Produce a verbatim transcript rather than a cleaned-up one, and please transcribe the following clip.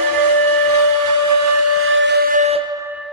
(no speech)